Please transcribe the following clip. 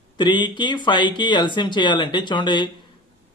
3కి 5కి ఎల్సిఎం చేయాలంటే చూడండి.